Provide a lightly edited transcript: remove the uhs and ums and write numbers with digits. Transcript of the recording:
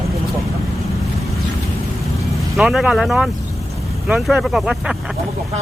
นอนไปก่อนแล้วนอน นอนช่วยประกอบกัน ประกบข้าง